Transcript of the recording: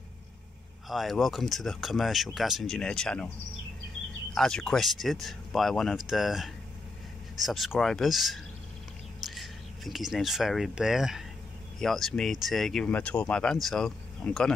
Hi, welcome to the Commercial Gas Engineer channel. As requested by one of the subscribers, I think his name's Furry Bear, he asked me to give him a tour of my van, so I'm gonna.